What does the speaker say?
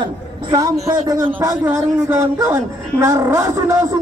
Sampai dengan pagi hari ini kawan-kawan, narasi-narasi.